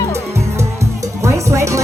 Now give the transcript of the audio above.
หอยสวย